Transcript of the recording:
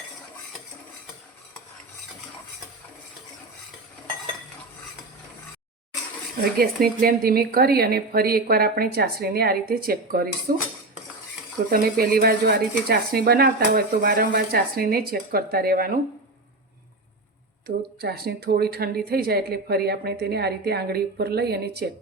હવે ગેસની ફ્લેમ ધીમી કરી અને ફરી એકવાર આપણે ચાસણીને આ રીતે ચેક કરીશું. તો તમે પહેલી વાર જો આ રીતે ચાસણી બનાવતા હોય તો વારંવાર ચાસણીને ચેક કરતા રહેવાનું. તો ચાસણી થોડી ઠંડી થઈ જાય એટલે ફરી આપણે તેને આ રીતે આંગળી ઉપર લઈ અને ચેક.